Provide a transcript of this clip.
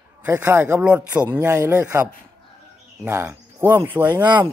คล้ายๆ กับรสส้มใหญ่เลยครับ น่ะ ความสวยงาม